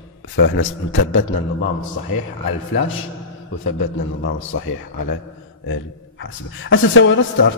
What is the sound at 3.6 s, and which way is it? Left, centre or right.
Speech, left.